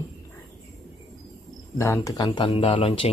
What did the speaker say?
Dan tekan tanda lonceng.